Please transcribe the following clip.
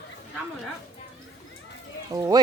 โอ้ย